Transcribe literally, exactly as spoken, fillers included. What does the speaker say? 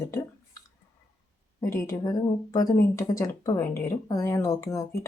എന്നിട്ട് ഒരു ഇരുപത് മുപ്പത് മിനിറ്റൊക്കെ ചിലപ്പോൾ വേണ്ടി വരും. അത് ഞാൻ നോക്കി നോക്കിയിട്ട്.